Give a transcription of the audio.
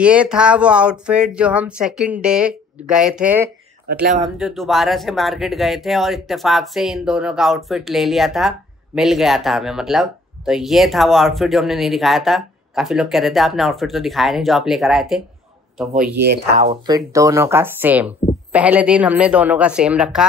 ये था वो आउटफिट जो हम सेकंड डे गए थे, मतलब हम जो दोबारा से मार्केट गए थे और इत्तेफाक से इन दोनों का आउटफिट ले लिया था, मिल गया था हमें मतलब। तो ये था वो आउटफिट जो हमने नहीं दिखाया था। काफ़ी लोग कह रहे थे आपने आउटफिट तो दिखाया नहीं जो आप लेकर आए थे, तो वो ये था आउटफिट दोनों का सेम। पहले दिन हमने दोनों का सेम रखा।